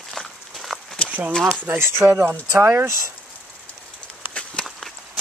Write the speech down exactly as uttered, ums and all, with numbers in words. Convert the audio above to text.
Showing off nice tread on the tires.